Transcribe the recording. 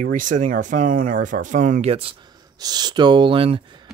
Resetting our phone, or if our phone gets stolen.